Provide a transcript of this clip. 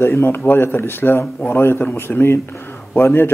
دائما راية الإسلام وراية المسلمين، وأن يجعل.